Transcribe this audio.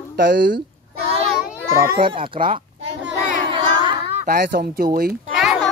ទៅប្រព្រឹត្តអាក្រក់តែសូមជួយ។